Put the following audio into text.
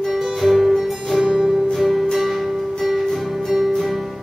(no speech)